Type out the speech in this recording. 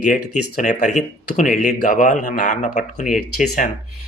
Gate తీస్తూనే పరిగెత్తుకుని వెళ్ళి గబాల్న నాన్న పట్టుకుని ఏడ్చేశాను.